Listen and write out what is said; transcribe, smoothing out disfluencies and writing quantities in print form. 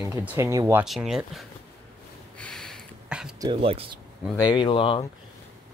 And continue watching it after like very long.